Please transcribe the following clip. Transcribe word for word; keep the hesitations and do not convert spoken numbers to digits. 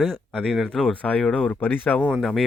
அதே நேரத்தில் ஒரு சாயோட ஒரு பரிசாகவும் வந்து அமைய.